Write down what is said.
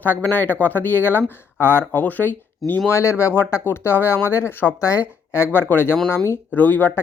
থাকবে না, এটা কথা দিয়ে গেলাম। আর অবশ্যই নিম অয়েলের ব্যবহারটা করতে হবে আমাদের সপ্তাহে একবার করে, যেমন আমি রবিবারটা।